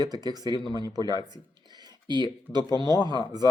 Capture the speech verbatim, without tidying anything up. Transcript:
Таких все рівно маніпуляцій. І допомога за.